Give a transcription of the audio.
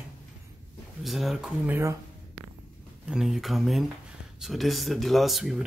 There's another cool mirror. And then you come in. So this is the deluxe suite with